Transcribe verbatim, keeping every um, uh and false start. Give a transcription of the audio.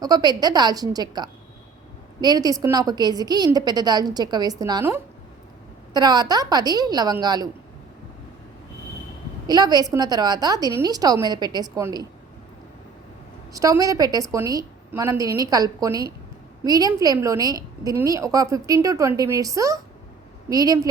ఒక పెద్ద దాల్చిన చెక్క, నేను తీసుకున్న ఒక కేజీకి ఇంత పెద్ద దాల్చిన చెక్క వేస్తున్నాను. తర్వాత పది లవంగాలు. ఇలా వేసుకున్న తర్వాత దీనిని స్టవ్ మీద పెట్టేసుకోండి. స్టవ్ మీద పెట్టేసుకొని మనం దీనిని కలుపుకొని మీడియం ఫ్లేమ్లోనే దీనిని ఒక fifteen to twenty minutes medium flame.